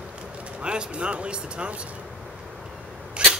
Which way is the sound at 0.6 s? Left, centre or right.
Right.